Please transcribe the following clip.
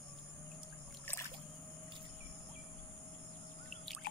(no speech)